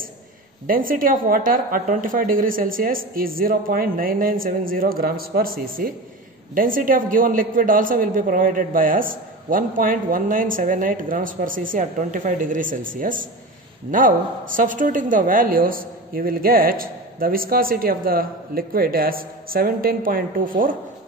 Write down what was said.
Density of water at 25 degrees Celsius is 0.9970 grams per cc. Density of given liquid also will be provided by us, 1.1978 grams per cc at 25 degrees Celsius. Now substituting the values, you will get the viscosity of the liquid as 17.24.